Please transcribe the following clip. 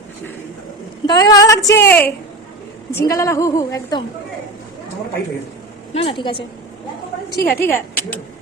দাদাকে ভালো লাগছে, ঝিঙ্গালালা হু হু একদম। না না, ঠিক আছে, ঠিক আছে, ঠিক আছে।